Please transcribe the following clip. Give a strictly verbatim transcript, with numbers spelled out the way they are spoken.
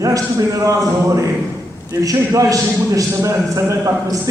Я ж тобі не раз говорив, якщо й далі будеш себе, себе так вести,